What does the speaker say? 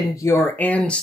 Your